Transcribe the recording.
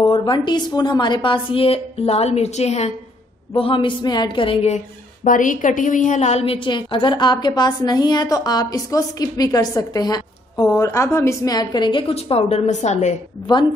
और 1 टीस्पून हमारे पास ये लाल मिर्चें हैं, वो हम इसमें ऐड करेंगे। बारीक कटी हुई हैं लाल मिर्चें, अगर आपके पास नहीं है तो आप इसको स्किप भी कर सकते हैं। और अब हम इसमें ऐड करेंगे कुछ पाउडर मसाले। 1